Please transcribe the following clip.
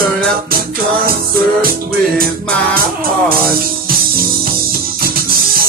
Turn up the concert with my heart.